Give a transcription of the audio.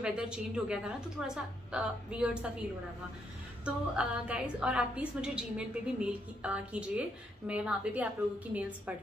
Weather change हो गया था ना, तो थोड़ा सा वियर्ड सा फील हो रहा था। तो गाइज, और आप प्लीज़ मुझे जीमेल पे भी मेल कीजिए, मैं वहाँ पे भी आप लोगों की मेल्स पढ़ती।